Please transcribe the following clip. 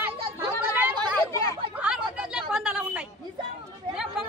600 పొందాల ఉన్నాయి. మేము.